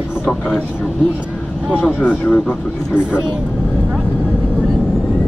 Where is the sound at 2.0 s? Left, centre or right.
Left.